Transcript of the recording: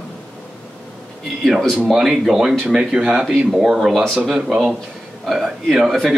You know, is money going to make you happy, more or less of it? Well, you know, I think